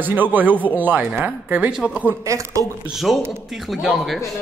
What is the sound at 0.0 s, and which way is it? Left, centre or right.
Speech, right.